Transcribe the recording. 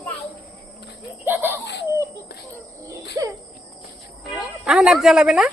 আহনাফ জ্বালাবে না?